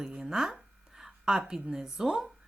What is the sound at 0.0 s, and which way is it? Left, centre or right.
A woman's voice, centre.